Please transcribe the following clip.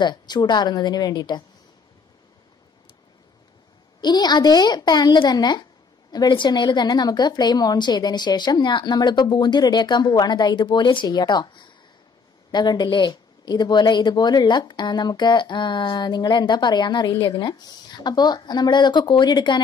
ചൂടാറുന്നതിന് വേണ്ടിയിട്ട്. ഇനി അതേ പാനിൽ തന്നെ വെളിച്ചെണ്ണയിൽ തന്നെ നമുക്ക് ഫ്ലെയിം ഓൺ ചെയ്തതിന് ശേഷം നമ്മളിപ്പോൾ ബൂന്തി റെഡിയാക്കാൻ പോവാണ്. ഇതാ ഇതുപോലെ ചെയ്യാം കേട്ടോ. ഇതാ കണ്ടില്ലേ, ഇതുപോലുള്ള നമുക്ക് നിങ്ങളെന്താ പറയാന്നറിയില്ല ഇതിന്. അപ്പോൾ നമ്മൾ ഇതൊക്കെ കോരിയെടുക്കാൻ.